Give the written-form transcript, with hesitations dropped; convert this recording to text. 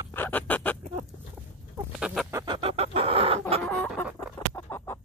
(no speech)